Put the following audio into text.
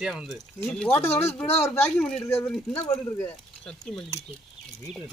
வந்து நீ போட்டதோட ஸ்பீடா ஒரு பேக்கிங் பண்ணிட்டு இருக்க. நீ என்ன பண்ணிட்டு இருக்க? சக்தி மல்லிகைத்தூள். வீட்டு.